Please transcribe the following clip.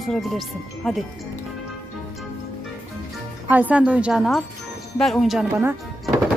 Sorabilirsin. Hadi. Hadi sen de oyuncağını al. Ver oyuncağını bana.